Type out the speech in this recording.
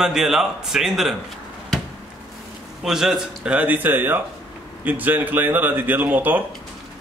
ديالها 90 درهم. وجات هذه حتى هي engine cleaner، هذه ديال الموتور.